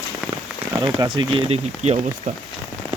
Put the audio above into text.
আরও কাছে গিয়ে দেখি কি অবস্থা।